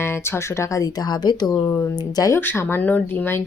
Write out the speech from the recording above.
600 টাকা দিতে হবে। তো যাই হোক, সামান্য ডিমান্ড।